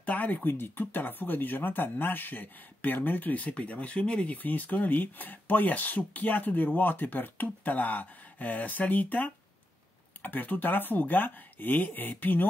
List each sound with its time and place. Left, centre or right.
0.0 s speech: left
4.4 s speech: left